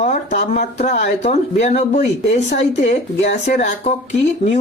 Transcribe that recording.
তাপমাত্রা, আয়তন। 92, এসআইতে গ্যাসের একক কি?